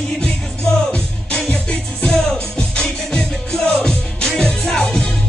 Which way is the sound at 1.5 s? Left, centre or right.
Left.